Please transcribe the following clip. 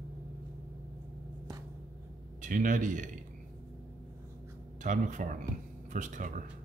298. Todd McFarlane, first cover.